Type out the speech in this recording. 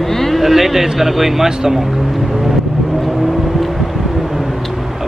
And later it's gonna go in my stomach.